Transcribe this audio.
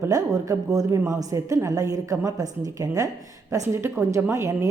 ஒரு கப் கோதுமை மாவு சேர்த்து நல்லா இறுக்கமாக பிசைஞ்சிக்கங்க. பிசைஞ்சிட்டு கொஞ்சமாக எண்ணெயை